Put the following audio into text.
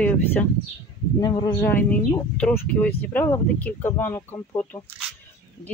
Виявився неврожайний. Ну, трошки ось зібрала в декілька банок компоту.